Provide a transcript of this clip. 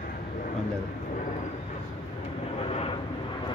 Öndədir.